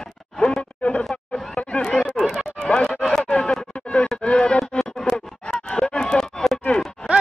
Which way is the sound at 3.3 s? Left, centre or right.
Centre.